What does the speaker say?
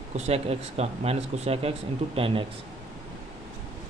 Cosec x का minus cosec x into tan x।